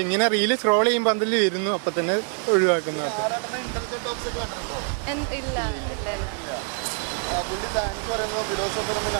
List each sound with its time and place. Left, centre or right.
0.0 s speech: right
5.0 s speech: right
7.3 s speech: right